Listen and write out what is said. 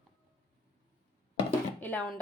ఇలా.